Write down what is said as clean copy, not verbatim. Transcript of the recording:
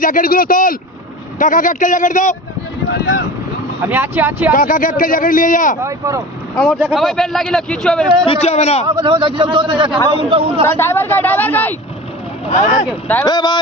জ্যাকেটগুলো তোল। কাকাকে একটা জ্যাকেট দাও। আমি আছি আছি। কাকাকে একটা জ্যাকেট নিয়ে যা। সবাই পরো। আমার সবাই বেল লাগিল, কিছু হবে না। কিচ্ছু হবে না। ড্রাইভার গাই, ড্রাইভার গাই। এ ভাই।